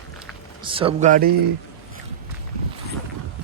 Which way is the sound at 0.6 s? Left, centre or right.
Centre.